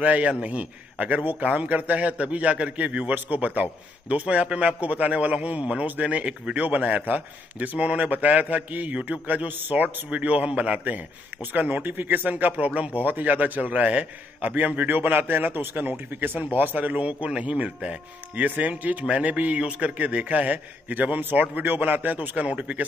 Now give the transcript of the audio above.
रहा है या नहीं। अगर वो काम करता है तभी जाकर के व्यूवर्स को बताओ। दोस्तों यहाँ पे मैं आपको बताने वाला हूँ, मनोज दे ने एक वीडियो बनाया था जिसमें उन्होंने बताया था कि YouTube का जो शॉर्ट्स वीडियो हम बनाते हैं उसका नोटिफिकेशन का प्रॉब्लम बहुत ही ज़्यादा चल रहा है। अभी हम वीडियो बनाते हैं ना तो उसका नोटिफिकेशन बहुत सारे लोगों को नहीं मिलता है। ये सेम चीज़ मैंने भी यूज़ करके देखा है कि जब हम शॉर्ट वीडियो बनाते हैं तो उसका नोटिफिकेशन